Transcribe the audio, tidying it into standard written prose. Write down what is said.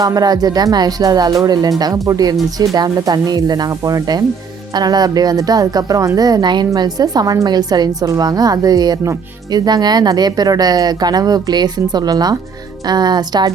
Kamarajar dam ஆக்சுவலாக அது allowed இல்லைன்ட்டாங்க, பூட்டி இருந்துச்சு. டேமில் தண்ணி இல்லை நாங்கள் போன டைம். அதனால் அது அப்படியே வந்துட்டு அதுக்கப்புறம் வந்து 9 மைல்ஸு 7 மைல்ஸ் அப்படின்னு சொல்லுவாங்க, அது ஏறணும். இதுதாங்க நிறைய பேரோட கனவு பிளேஸ்ன்னு சொல்லலாம்.